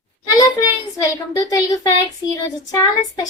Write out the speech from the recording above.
Hello friends, welcome to Telugu Facts. ఈ రోజు చాలా స్పెషల్.